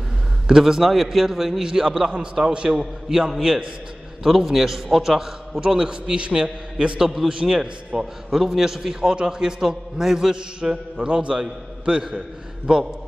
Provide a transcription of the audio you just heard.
Gdy wyznaje pierwej niźli Abraham stał się jam jest, to również w oczach uczonych w piśmie jest to bluźnierstwo. Również w ich oczach jest to najwyższy rodzaj pychy, bo